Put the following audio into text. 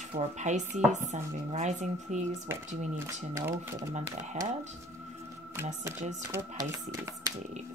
For Pisces, Sun, Moon, Rising, please. What do we need to know for the month ahead? Messages for Pisces, please.